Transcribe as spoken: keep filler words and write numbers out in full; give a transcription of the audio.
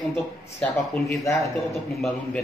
Untuk siapapun kita itu untuk membangun band.